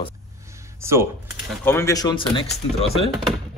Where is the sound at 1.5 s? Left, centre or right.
Centre.